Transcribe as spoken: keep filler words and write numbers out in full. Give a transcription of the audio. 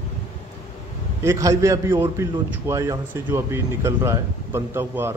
एक हाईवे अभी और भी लॉन्च हुआ है यहाँ से, जो अभी निकल रहा है, बनता हुआ।